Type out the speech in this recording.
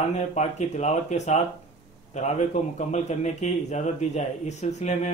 पाक की तिलावत के साथ तरावीह को मुकम्मल करने की इजाज़त दी जाए। इस सिलसिले में।